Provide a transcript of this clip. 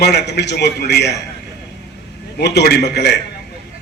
தமிழ் சமூகத்தினுடைய மூத்த குடி மக்களே,